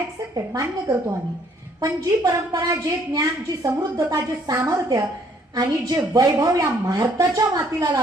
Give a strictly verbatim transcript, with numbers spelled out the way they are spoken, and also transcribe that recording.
Accepted, मान्य करतो आम्ही. पण जी परंपरा, जे ज्ञान, जी समृद्धता, जे सामर्थ्य आणि जे वैभव या भारताच्या मातीला.